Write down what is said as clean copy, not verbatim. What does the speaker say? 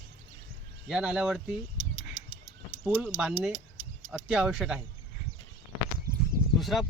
या नाल्यावरती पूल बांधणे अत्यावश्यक आहे. दुसरा.